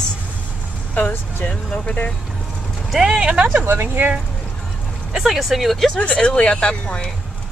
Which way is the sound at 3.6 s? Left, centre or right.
Right.